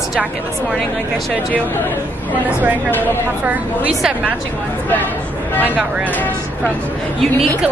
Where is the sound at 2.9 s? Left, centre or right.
Left.